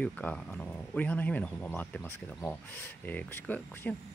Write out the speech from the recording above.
いうか、織花姫の方も回ってますけども、